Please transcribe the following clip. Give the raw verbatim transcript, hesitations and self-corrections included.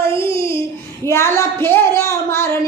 याला फेऱ्या मारण्या.